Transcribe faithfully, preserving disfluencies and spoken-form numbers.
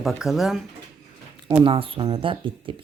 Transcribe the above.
Bakalım. Ondan sonra da bitti.